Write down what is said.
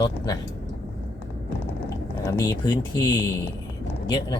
รถนะ มีพื้นที่ เยอะนะ